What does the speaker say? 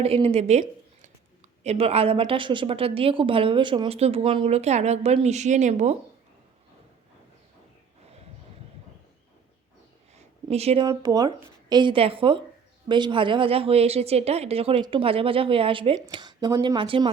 এনে দেবে। এরপর আদা বাটা, সর্ষে বাটা দিয়ে খুব ভালোভাবে সমস্ত উপকরণগুলোকে আরও একবার মিশিয়ে নেব। মিশিয়ে নেওয়ার পর এই যে দেখো বেশ ভাজা ভাজা হয়ে এসেছে এটা। এটা যখন একটু ভাজা ভাজা হয়ে আসবে তখন যে মাছের